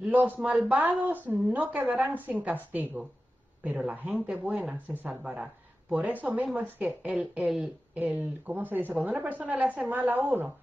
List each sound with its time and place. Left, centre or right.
0.0 s speech: right
0.4 s speech: centre
0.8 s speech: right
3.6 s speech: centre
7.4 s speech: centre
7.9 s speech: right